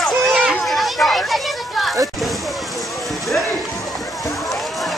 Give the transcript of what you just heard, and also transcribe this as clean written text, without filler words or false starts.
Ready?